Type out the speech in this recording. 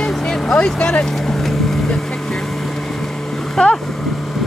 Oh, he's got it. Good picture. Ah.